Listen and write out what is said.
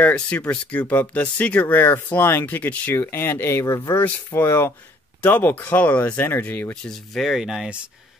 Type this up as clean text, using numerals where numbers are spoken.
Super Scoop Up, the secret rare Flying Pikachu, and a reverse foil double colorless energy, which is very nice.